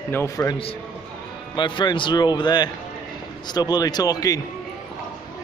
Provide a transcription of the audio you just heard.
No friends. My friends are over there. Stop bloody talking.